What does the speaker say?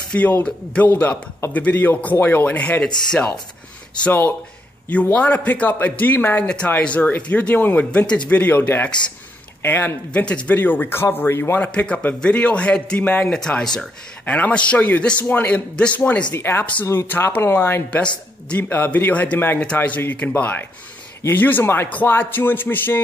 Field buildup of the video coil and head itself. So you want to pick up a demagnetizer if you're dealing with vintage video decks and vintage video recovery. You want to pick up a video head demagnetizer. And I'm going to show you this one. This one is the absolute top of the line best video head demagnetizer you can buy. You use them on quad 2-inch machines.